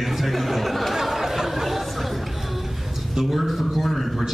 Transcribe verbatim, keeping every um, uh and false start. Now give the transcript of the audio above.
Technical. The word for corner in Portuguese.